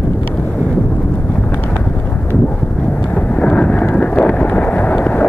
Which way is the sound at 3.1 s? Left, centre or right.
Centre.